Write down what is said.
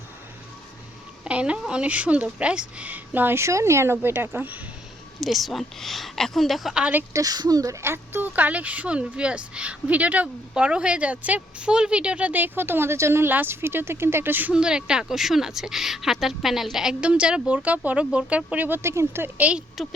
তাই না? অনেক সুন্দর, প্রাইস 999 টাকা this one. এখন দেখো আরেকটা সুন্দর, এত কালেকশন ভিউয়ার্স, ভিডিওটা বড় হয়ে যাচ্ছে, ফুল ভিডিওটা দেখো। তোমাদের জন্য লাস্ট ভিডিওতে কিন্তু একটা সুন্দর একটা আকর্ষণ আছে। হাতার প্যানেলটা একদম, যারা বোরকা পরো, বোরকার পরিবর্তে কিন্তু এই টু।